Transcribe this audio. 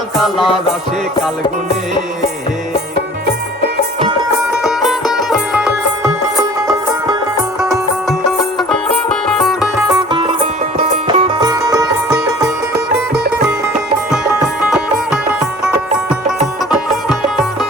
Colour আসে কালগুনে।